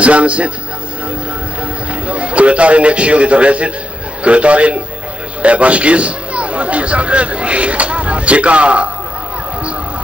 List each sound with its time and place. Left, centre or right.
0.0 s a man's voice: right
2.0 s a man's voice: right